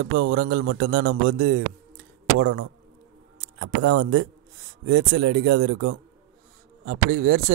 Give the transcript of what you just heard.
உரங்கள் மட்டும்தான் நம்ம வந்து போடணும். அப்போ தான் வந்து வேர்ச்சல் அடிக்காத இருக்கும். அப்படி வேர்ச்சல்.